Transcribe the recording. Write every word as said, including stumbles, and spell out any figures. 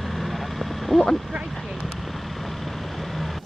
What an...